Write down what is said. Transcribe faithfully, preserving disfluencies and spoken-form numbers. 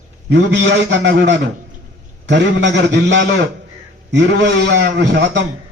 UBI కన్నా కూడాను కరీంనగర్ జిల్లాలో ఇరవై ఆరు శాతం.